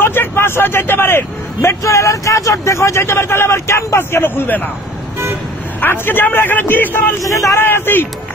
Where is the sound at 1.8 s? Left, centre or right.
Left.